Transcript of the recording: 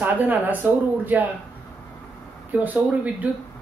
साधनाला सौर ऊर्जा किंवा सौर विद्युत.